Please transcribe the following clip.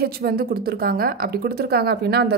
வந்து கொடுத்துருக்காங்க. அப்படி கொடுத்துருக்காங்க அப்படின்னா அந்த